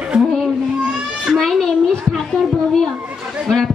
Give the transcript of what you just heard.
My name is Thakar Bhavya. और आप?